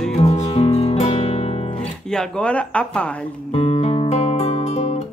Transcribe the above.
E agora a palhinha.